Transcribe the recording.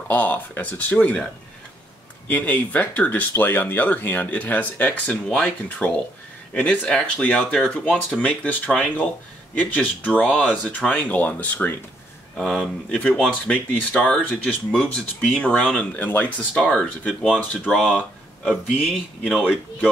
Off as it's doing that. In a vector display, on the other hand, it has X and Y control. And it's actually out there. If it wants to make this triangle, it just draws a triangle on the screen. If it wants to make these stars, it just moves its beam around and lights the stars. If it wants to draw a V, you know, it